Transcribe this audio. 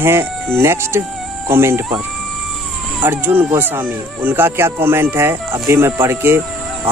हैं next comment पर अर्जुन गोस्वामी, उनका क्या कमेंट है अभी मैं पढ़ के।